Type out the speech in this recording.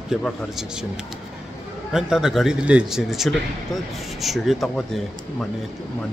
སྐེད་པ་ག་རེ་ཅིག་བྱས་ནས། ཨ་ནི་ད་ལྟ་ག་རི་དེ་སླེབས་བྱས་ནས་ཆུ་ལ་ད་ཞོགས་ཀས་རྟག་པ་དེ་མ་ཎི་